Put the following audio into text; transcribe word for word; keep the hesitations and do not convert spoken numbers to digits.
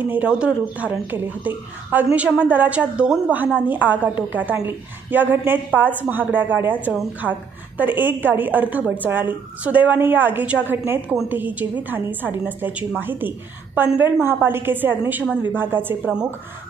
रौद्ररूप धारण केले होते. अग्निशमन दलाच्या दोन वाहनांनी आग आटोक्यात आणली. या घटनेत पाच महागड्या गाड्या जळून खाक तर एक गाडी अर्धवट जळाली. सुदैवाने या आगीच्या घटनेत कोणतीही जीवितहानी झाली नसल्याची माहिती पनवेल महापालिकेचे अग्निशमन विभागाचे प्रमुख.